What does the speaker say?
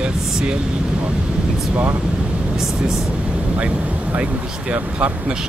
Sehr lieb habe. Und zwar ist es eigentlich der Partnerschaft.